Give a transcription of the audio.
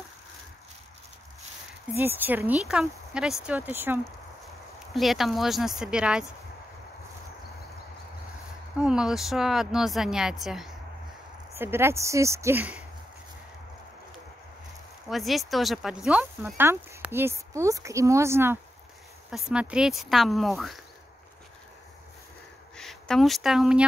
Здесь черника растет еще. Летом можно собирать. Ну, у малыша одно занятие. Собирать шишки. Вот здесь тоже подъем, но там есть спуск, и можно посмотреть там мох. Потому что у меня